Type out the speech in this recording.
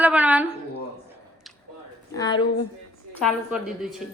ભણવાનું સારું ચાલુ કરી દીધું છે.